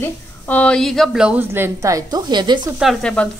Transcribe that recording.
ಈಗ blouse length ಆಯಿತು. ಎದೆ ಸುತ್ತ ಅಳತೆ ಬಂದು.